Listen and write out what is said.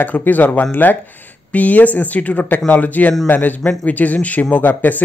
Rupees or 1 lakh. PES Institute of Technology and Management, which is in Shimoga,